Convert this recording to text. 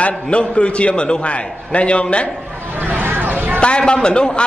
នោះគឺជាមនុស្សហើយណាញោមណា។ តែបើមនុស្សអត់